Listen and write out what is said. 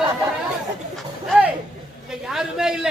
ஏய், இங்க யாருமே இல்ல.